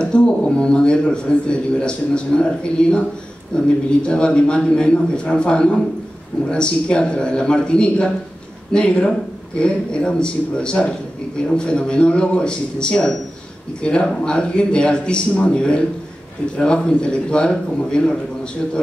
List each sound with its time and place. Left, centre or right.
0.0 s a man's voice: centre